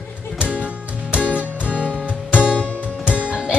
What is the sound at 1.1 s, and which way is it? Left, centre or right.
Music, right.